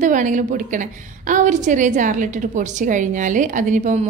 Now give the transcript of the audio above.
വേണമെങ്കിലും പൊടിക്കണേ. ആ ഒരു ചെറിയ ജാറിലിട്ടിട്ട് പൊടിച്ച് കഴിഞ്ഞാൽ അതിനിപ്പം.